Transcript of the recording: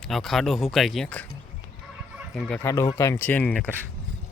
આ ખાડો હુકાય ક્યાંક, કેમ કે ખાડો હુકાય એમ છે નહીં નકર.